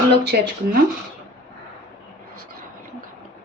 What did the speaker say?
లోకి చేర్చుకుందాం.